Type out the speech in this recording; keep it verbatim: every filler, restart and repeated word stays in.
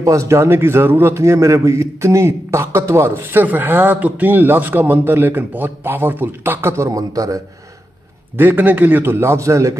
पास जाने की ज़रूरत नहीं है मेरे भाई। इतनी ताकतवर सिर्फ है तो तीन लफ्ज़ का मंत्र, लेकिन बहुत पावरफुल ताकतवर मंत्र है। देखने के लिए तो लफ्ज़ है, लेकिन।